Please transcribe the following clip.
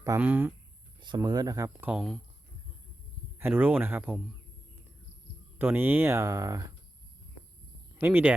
ปั๊ม submerse นะครับของ h y d r o นะครับผม ตัวนี้ ไม่มีแดด.